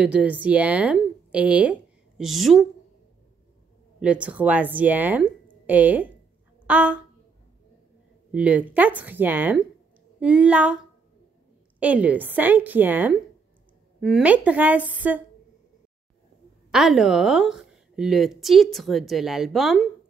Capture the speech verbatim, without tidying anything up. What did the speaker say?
Le deuxième est joue. Le troisième est A. Le quatrième, la. Et le cinquième, maîtresse. Alors, le titre de l'album.